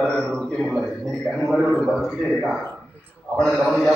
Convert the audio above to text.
முக்கியம் இல்லை. இன்னைக்கு கண் முன்னாடி ஒருத்தன் படிச்சுக்கிட்டே இருக்கான், அவனை கவனிக்காம.